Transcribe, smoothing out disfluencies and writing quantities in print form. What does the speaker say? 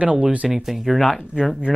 Going to lose anything. You're not